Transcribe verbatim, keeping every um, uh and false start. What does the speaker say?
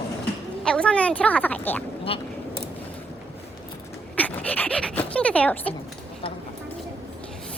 네, 우선은 들어가서 갈게요. 네. 힘드세요 혹시?